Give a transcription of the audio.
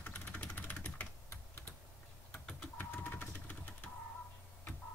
(no speech)